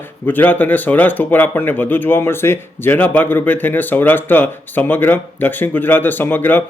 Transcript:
ગુજરાત અને સૌરાષ્ટ્ર ઉપર આપણને વધુ જોવા મળશે, જેના ભાગરૂપે થઈને સૌરાષ્ટ્ર સમગ્ર, દક્ષિણ ગુજરાત સમગ્ર.